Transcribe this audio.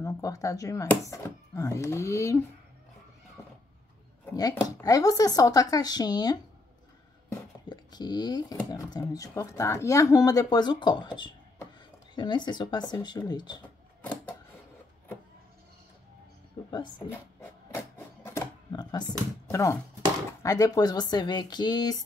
Não cortar demais. Aí. E aqui. Aí você solta a caixinha. E aqui, que aqui eu não termino de cortar. E arruma depois o corte. Eu nem sei se eu passei o estilete. Eu passei. Não passei. Pronto. Aí depois você vê aqui se